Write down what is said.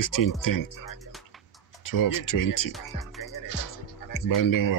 16 10 12 20 binding.